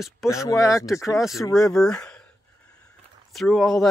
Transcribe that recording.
Just bushwhacked across the river through all